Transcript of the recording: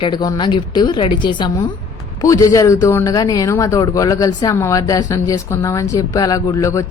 ఉన్న gift ready చేసాము. పూజ జరుగుతూ ఉండగా నేను మా తోడుకోళ్ళు కలిసి అమ్మవారి దర్శనం చేసుకుందామని చెప్పి అలా గుడిలోకి.